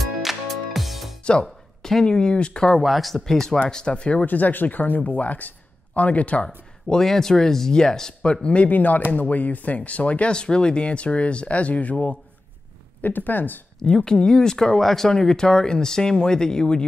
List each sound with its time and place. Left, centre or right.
0.0 s music: centre
1.4 s a sound: centre
2.0 s speech: left
2.8 s speech: centre
3.3 s speech: centre
3.5 s speech: left
4.3 s speech: left
6.4 s speech: centre
8.6 s speech: left
10.3 s speech: left
13.0 s speech: left
13.8 s speech: centre